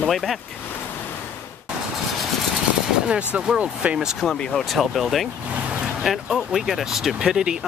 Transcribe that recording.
The way back. And there's the world famous Columbia Hotel building. And oh, we got a stupidity.